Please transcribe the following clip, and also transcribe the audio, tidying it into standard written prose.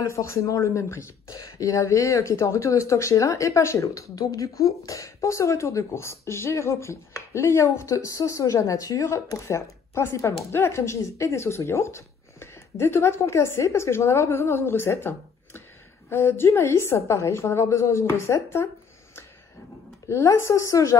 Forcément le même prix. Il y en avait qui étaient en rupture de stock chez l'un et pas chez l'autre. Donc du coup, pour ce retour de course, j'ai repris les yaourts sauce soja nature pour faire principalement de la crème cheese et des sauces au yaourt. Des tomates concassées parce que je vais en avoir besoin dans une recette. Du maïs, pareil, je vais en avoir besoin dans une recette. La sauce soja.